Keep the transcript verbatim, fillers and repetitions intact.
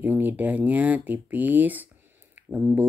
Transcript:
Ujung lidahnya tipis, lembut.